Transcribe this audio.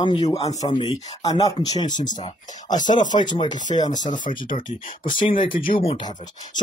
You and from me, and nothing changed since that. I said I fight to Michael Fair and I said I fight you dirty, but seemed like that you won't have it. So.